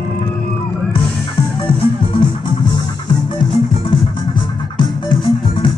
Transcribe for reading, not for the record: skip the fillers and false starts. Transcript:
(no speech)